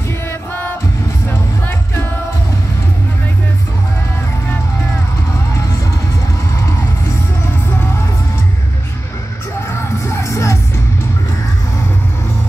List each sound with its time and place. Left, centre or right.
10.0 s music: left